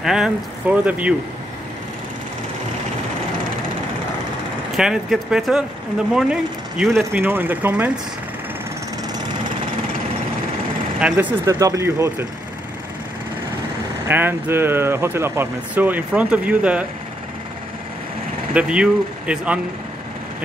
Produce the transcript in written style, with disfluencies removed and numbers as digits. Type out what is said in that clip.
And for the view. Can it get better in the morning? You let me know in the comments. And this is the W Hotel and hotel apartment. So in front of you, the view is